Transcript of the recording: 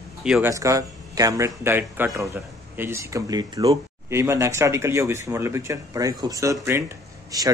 ये होगा इसका कैमरिक डाइट का ट्राउजर। ये जिसकी कंप्लीट लुक। यही मैं नेक्स्ट आर्टिकल, ये होगी इसकी मॉडल पिक्चर। बड़ा ही खूबसूरत प्रिंट।